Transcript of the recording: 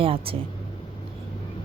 আছে।